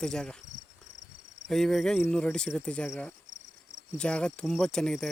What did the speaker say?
ಜಾಗ ಹೈವೇಗೆ 200 ಅಡಿ ಸಿಗುತ್ತೆ ಜಾಗ. ಜಾಗ ತುಂಬ ಚೆನ್ನಾಗಿದೆ.